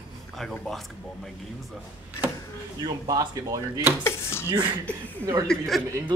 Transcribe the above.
I go basketball my games though. You on basketball your games. You are you even English?